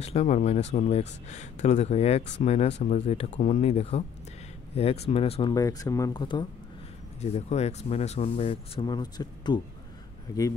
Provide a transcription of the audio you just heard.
Aslam R minus one by x. তাহলে দেখো, x minus, আমরা যদি এটা কমন নিই, দেখো, x minus one by এক্সের মান কত? যে দেখো, x minus one by এক্সের মান হচ্ছে টু। আগেই।